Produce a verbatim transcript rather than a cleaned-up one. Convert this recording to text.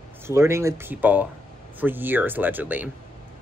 Flirting with people for years, allegedly.